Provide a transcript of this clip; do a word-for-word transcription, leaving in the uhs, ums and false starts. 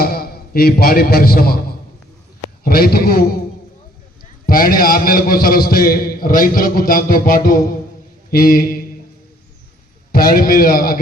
ఈ పాడి పరిశ్రమ. రైతుకు ప్యాడీ ఆరు నెలలకు ఒకసారి వస్తే, రైతులకు దాంతో పాటు ఈ ప్యాడీ మీద.